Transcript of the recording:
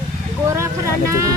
Gorakh रअनर।